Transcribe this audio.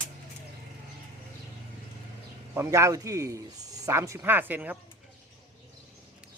ความยาวอยู่ที่ 35 เซนครับ